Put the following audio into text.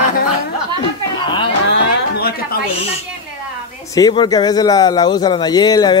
No, es que está bueno. Sí, porque a veces la usa la Nayeli, a